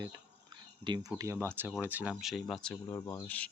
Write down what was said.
ডিম ফুটিয়ে বাচ্চা করেছিলাম, সেই বাচ্চাগুলোর বয়স।